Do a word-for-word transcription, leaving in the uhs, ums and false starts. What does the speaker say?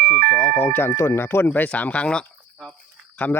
สูตรสองของจานต้นนะพ่นไปสามครั้งเนาะ ครับ คำ